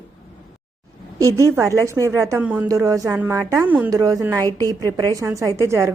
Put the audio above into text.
ఇది వరలక్ష్మి వ్రతం ముందు రోజు అనమాట. ముందు రోజు నైట్ ఈ ప్రిపరేషన్స్ అయితే జరుగుతాయి.